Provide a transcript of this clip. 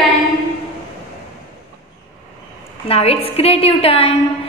Now it's creative time.